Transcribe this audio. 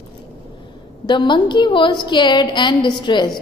The monkey was scared and distressed.